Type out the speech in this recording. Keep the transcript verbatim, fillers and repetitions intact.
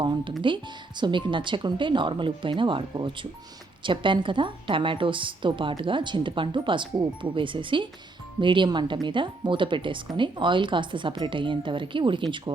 బాగుంటుంది. సో మీకు నచ్చకుంటే నార్మల్ ఉప్పు అయినా వాడుకోవచ్చు. చెప్పాను కదా, టమాటోస్తో పాటుగా చింతపండు, పసుపు, ఉప్పు వేసేసి మీడియం మంట మీద మూత పెట్టేసుకొని ఆయిల్ కాస్త సపరేట్ అయ్యేంత వరకు ఉడికించుకోవాలి.